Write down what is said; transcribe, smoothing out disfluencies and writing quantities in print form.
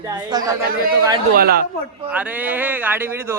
येतो गाडी धुवाला. अरे, गाडी बिडी.